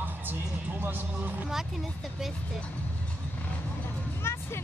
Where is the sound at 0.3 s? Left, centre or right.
Right.